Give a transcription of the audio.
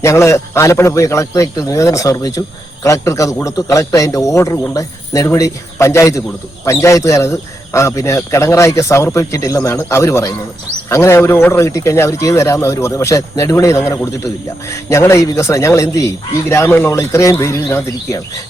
ഞങ്ങൾ ആലപ്പുഴ പോയി കളക്ടറേറ്റ് നിവേദനം സമർപ്പിച്ചു. കളക്ടർക്ക് അത് കൊടുത്തു. കളക്ടർ അതിന്റെ ഓർഡർ കൊണ്ട് നെടുമുടി പഞ്ചായത്തിൽ കൊടുത്തു. പഞ്ചായത്തുകാരത് പിന്നെ കിടങ്ങറായിക്ക് സമർപ്പിച്ചിട്ടില്ലെന്നാണ് അവർ പറയുന്നത്. അങ്ങനെ ഒരു ഓർഡർ കിട്ടിക്കഴിഞ്ഞാൽ അവർ ചെയ്തു തരാമെന്ന് അവർ പറഞ്ഞു. പക്ഷേ നെടുമുടിയിൽ അങ്ങനെ കൊടുത്തിട്ടുമില്ല. ഞങ്ങളുടെ ഈ വികസനം ഞങ്ങൾ എന്ത് ചെയ്യും? ഈ ഗ്രാമീണമുള്ള ഇത്രയും പേര് ഇതിനകത്തിരിക്കുകയാണ്.